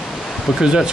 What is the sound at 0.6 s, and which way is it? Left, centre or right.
Speech, centre.